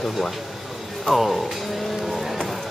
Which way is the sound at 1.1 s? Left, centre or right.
Centre.